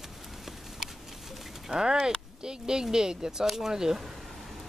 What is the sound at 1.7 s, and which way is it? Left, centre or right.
Speech, centre.